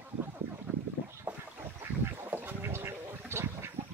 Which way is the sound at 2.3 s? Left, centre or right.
Right.